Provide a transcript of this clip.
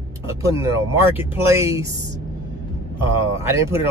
I was putting it on Marketplace. I didn't put it